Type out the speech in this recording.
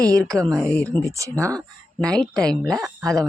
இருக்கிற மாதிரி இருந்துச்சுன்னா நைட் டைமில் அதை.